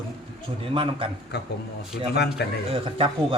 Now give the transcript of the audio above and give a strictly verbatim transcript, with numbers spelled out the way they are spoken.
สูตรนี้มานำกัน ครับผมอ๋อสูตรนี้มันกันได้ เออขันจับคู่กัน